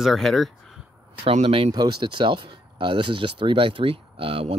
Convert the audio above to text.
This is our header from the main post itself. This is just 3x3, 1